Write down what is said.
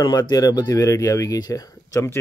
અત્યારે બધી વેરાયટી આવી ગઈ છે. ચમચી.